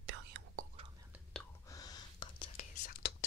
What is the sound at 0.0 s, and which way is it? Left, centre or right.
Whispering, right.